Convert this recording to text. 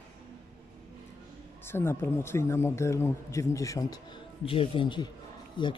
Cena promocyjna modelu 99, jak